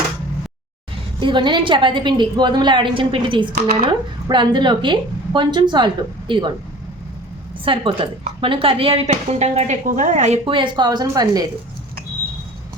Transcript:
ఇదిగోండి, నేను చపాతీ పిండి, గోధుమలు ఆడించిన పిండి తీసుకున్నాను. ఇప్పుడు అందులోకి కొంచెం సాల్ట్, ఇదిగోండి సరిపోతుంది. మనం కర్రీ అవి పెట్టుకుంటాం కాబట్టి ఎక్కువ వేసుకోవాల్సిన పని లేదు.